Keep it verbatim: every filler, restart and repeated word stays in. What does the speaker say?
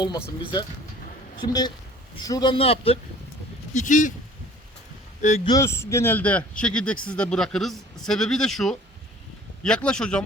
Olmasın bize. Şimdi şuradan ne yaptık? İki e, göz genelde çekirdeksiz de bırakırız. Sebebi de şu. Yaklaş hocam.